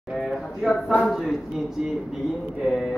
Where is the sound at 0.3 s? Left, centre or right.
Centre.